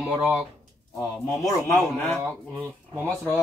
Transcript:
Momo rok. Oh, momo rok ma na? Momo rok, momo rok.